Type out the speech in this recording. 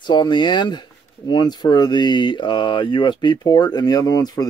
On the end, one's for the USB port and the other one's for